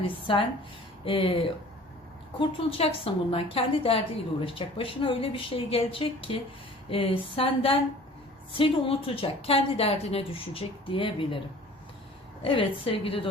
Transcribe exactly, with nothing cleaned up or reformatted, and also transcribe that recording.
Sen e, kurtulacaksın bundan. Kendi derdiyle uğraşacak. Başına öyle bir şey gelecek ki e, senden seni unutacak. Kendi derdine düşecek diyebilirim. Evet sevgili dostlar.